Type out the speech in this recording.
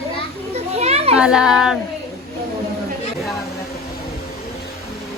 Colour.